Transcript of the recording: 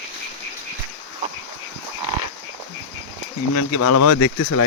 ইমরান কি ভালোভাবে দেখতেছে?